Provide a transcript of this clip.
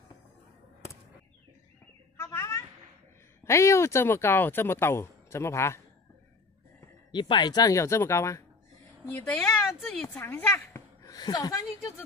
好爬吗？哎呦，这么高，这么陡，怎么爬？100丈有这么高吗？你等一下自己尝一下，走上去就知。